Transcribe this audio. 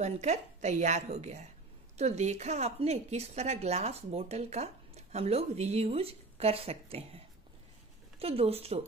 बनकर तैयार हो गया है। तो देखा आपने किस तरह ग्लास बोतल का हम लोग रीयूज कर सकते हैं। तो दोस्तों,